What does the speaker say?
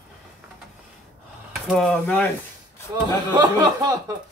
Oh, nice. That was good.